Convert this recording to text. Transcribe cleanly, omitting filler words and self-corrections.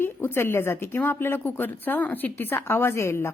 उचलल्या जाते किंवा आपल्याला कुकरचा शिट्टीचा आवाज यायला लागतो.